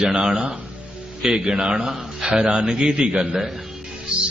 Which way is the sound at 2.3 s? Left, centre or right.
Right.